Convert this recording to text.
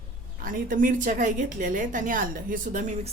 आणि इथं मिरच्या काही घेतलेल्या आहेत आणि आलं हे सुद्धा मी मिक्स.